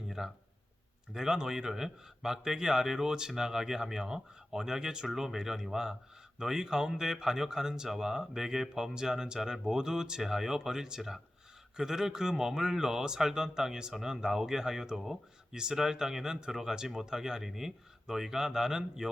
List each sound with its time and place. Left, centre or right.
0.2 s speech: centre